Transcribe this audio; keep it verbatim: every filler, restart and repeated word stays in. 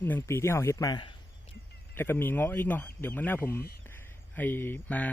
หนึ่งปีที่เราเฮ็ดมา แล้วก็มีเงาะอีกเนาะเดี๋ยวมื้อหน้าผม ไอมา